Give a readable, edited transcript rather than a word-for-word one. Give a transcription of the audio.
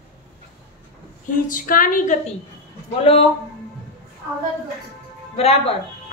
હિંચકાની ગતિ. બોલો. બરાબર.